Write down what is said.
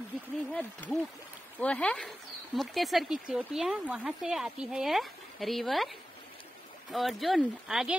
दिख रही है धूप, वो है मुक्तेश्वर की चोटियां, वहां से आती है यह रिवर। और जो आगे